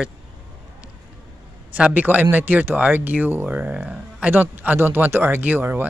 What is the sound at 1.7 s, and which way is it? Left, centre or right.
Speech, centre.